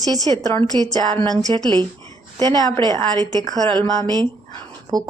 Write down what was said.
છે 3થી 4 નંગ જેટલી, તેને આપણે આ રીતે ખરલમાં મેં ભૂકો.